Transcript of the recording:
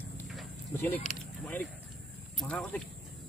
Bersihin, Dik. Semuanya, Dik. Mahal, Dik.